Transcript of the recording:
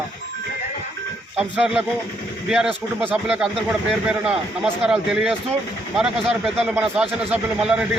కౌన్సిలర్లకు, BRS కుటుంబ సభ్యులకు అందరూ కూడా పేరు పేరున నమస్కారాలు తెలియజేస్తూ, మరొకసారి పెద్దలు మన శాసనసభ్యులు మల్లారెడ్డి.